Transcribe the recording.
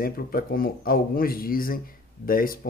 Para, como alguns dizem, 10.